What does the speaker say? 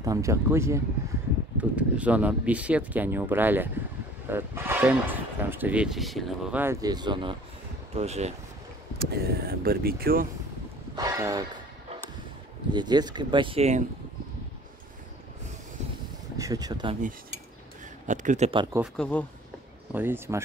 Там джакузи. Тут зона беседки, они убрали тент, потому что ветер сильно бывает. Здесь зона тоже барбекю. Так, здесь детский бассейн. Еще что там есть? Открытая парковка, вот видите, машина.